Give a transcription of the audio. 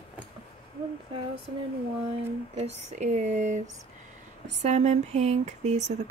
1001. This is salmon pink. These are the